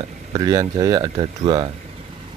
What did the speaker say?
Berlian Jaya ada dua.